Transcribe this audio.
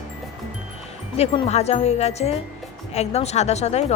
দেখুন ভাজা হয়ে গেছে, একদম সাদা সাদাই।